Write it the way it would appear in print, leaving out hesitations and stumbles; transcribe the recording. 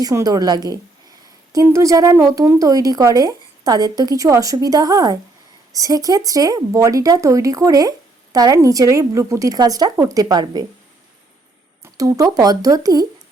সুন্দর লাগে। কিন্তু যারা নতুন তৈরি করে তাদের তো কিছু অসুবিধা হয়, সেক্ষেত্রে বডিটা তৈরি করে তারা নিচের ওই ব্লু পুঁতির কাজটা করতে পারবে। দুটো পদ্ধতি।